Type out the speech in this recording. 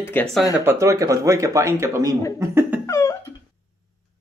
Petke, samo ene pa trojke, pa dvojke, pa enke pa mimo.